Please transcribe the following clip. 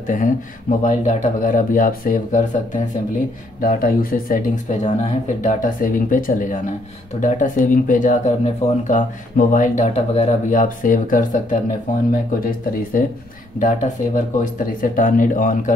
हैं। Mobile data वगैरह भी आप सेव कर सकते हैं। Simply data usage settings पे जाना है, फिर डाटा सेविंग पे चले जाना है। तो डाटा सेविंग पे जाकर अपने फ़ोन का मोबाइल डाटा वगैरह भी आप सेव कर सकते हैं अपने फ़ोन में। कुछ इस तरह से डाटा सेवर को इस तरह से turn it on कर।